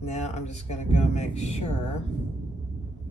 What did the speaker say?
Now I'm just going to go make sure.